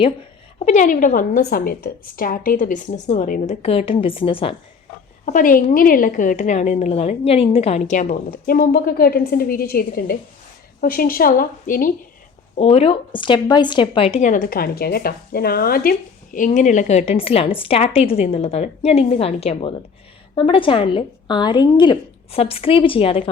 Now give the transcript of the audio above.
അപ്പോൾ ഞാനിവിടെ വന്ന സമയത്ത് സ്റ്റാർട്ട് ചെയ്ത ബിസിനസ് എന്ന് പറയുന്നത് കേർട്ടൺ ബിസിനസ്സാണ്. അപ്പോൾ അത് എങ്ങനെയുള്ള കേർട്ടനാണ് എന്നുള്ളതാണ് ഞാൻ ഇന്ന് കാണിക്കാൻ പോകുന്നത്. ഞാൻ മുമ്പൊക്കെ കേർട്ടൺസിൻ്റെ വീഡിയോ ചെയ്തിട്ടുണ്ട്. പക്ഷേ ഇൻഷാല്ല ഇനി ഓരോ സ്റ്റെപ്പ് ബൈ സ്റ്റെപ്പായിട്ട് ഞാനത് കാണിക്കാം കേട്ടോ. ഞാൻ ആദ്യം എങ്ങനെയുള്ള കേർട്ടൺസിലാണ് സ്റ്റാർട്ട് ചെയ്തത് എന്നുള്ളതാണ് ഞാൻ ഇന്ന് കാണിക്കാൻ പോകുന്നത്. നമ്മുടെ ചാനൽ ആരെങ്കിലും സബ്സ്ക്രൈബ് ചെയ്യാതെ